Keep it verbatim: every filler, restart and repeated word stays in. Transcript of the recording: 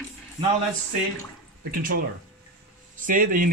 Now let's see the controller. See the